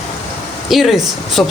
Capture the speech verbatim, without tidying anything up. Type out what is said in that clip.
І рис, собственно.